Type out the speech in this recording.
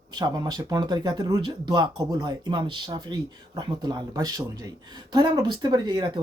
শাবান মাসের 15 তারিখ রাতের রোজ দোয়া কবুল হয় ইমাম শাফিঈ রহমতুল্লাহ আলাইহির ভাষ্য অনুযায়ী। তাহলে আমরা বুঝতে পারি যে এই রাতে।